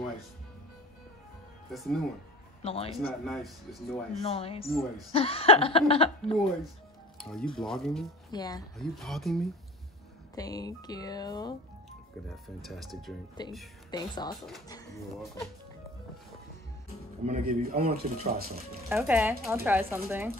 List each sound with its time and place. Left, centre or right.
1.7 s speech: centre
2.6 s speech: centre
3.3 s speech: centre
4.2 s speech: centre
7.2 s music: centre
7.5 s speech: centre
8.3 s speech: centre
8.7 s speech: centre
10.3 s speech: centre
12.3 s speech: centre
13.4 s speech: centre
17.2 s speech: right
18.9 s speech: centre